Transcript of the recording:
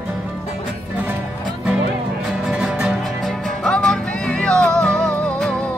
Amor mío.